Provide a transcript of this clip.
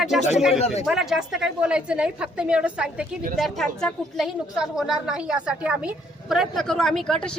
मला जास्त काही बोलायचं नाही, फक्त मी एवढं सांगते की विद्यार्थ्यांचा कुठलंही नुकसान होणार नाही यासाठी आम्ही प्रयत्न करू. आम्ही गट.